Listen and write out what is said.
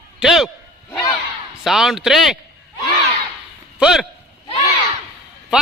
2, sound 3, 4.